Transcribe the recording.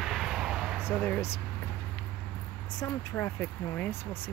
So there's some traffic noise. We'll see.